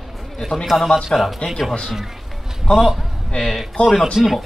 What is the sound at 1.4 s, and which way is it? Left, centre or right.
Speech, left.